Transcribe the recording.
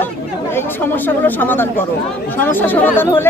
এই সমস্যাগুলো সমাধান করো। সমস্যা সমাধান হলে।